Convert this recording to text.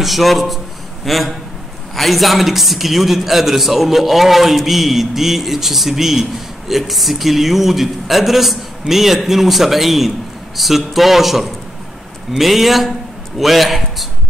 شرط، ها، عايز اعمل excluded address، أقول له IP DHCP excluded address 172 16 101.